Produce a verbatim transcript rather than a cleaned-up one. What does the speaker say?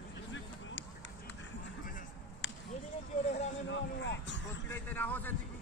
Dvě minuty odehrané nula nula. Posílejte nahoře ty.